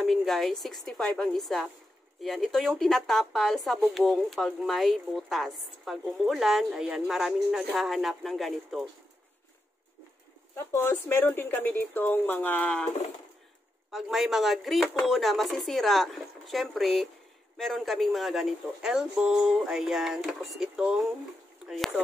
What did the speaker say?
Namin guys, 65 ang isa. Ayan, ito yung tinatapal sa bubong pag may butas. Pag umuulan, ayan, maraming naghahanap ng ganito. Tapos, meron din kami ditong mga, pag may mga gripo na masisira, syempre, meron kaming mga ganito. Elbow, ayan, tapos itong, ayan. So,